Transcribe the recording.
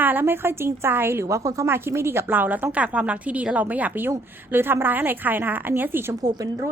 แล้วไม่ค่อยจริงใจ หรือว่าคนเข้ามาคิดไม่ดีกับเรา แล้วต้องการความรักที่ดีแล้วเราไม่อยากไปยุ่ง หรือทำร้ายอะไรใครนะคะ อันนี้สีชมพูเป็นรุ่น